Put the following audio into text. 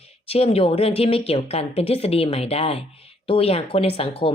เชื่อมโยงเรื่องที่ไม่เกี่ยวกันเป็นทฤษฎีใหม่ได้ ตัวอย่างคนในสังคม